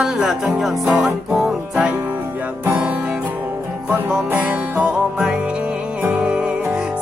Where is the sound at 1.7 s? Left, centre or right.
Centre.